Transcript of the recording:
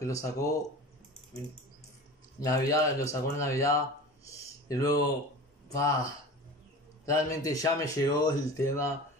Que lo sacó en Navidad, lo sacó en Navidad y luego, realmente ya me llegó el tema.